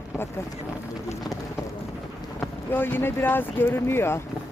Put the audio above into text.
Bakın. Yo, yine biraz görünüyor.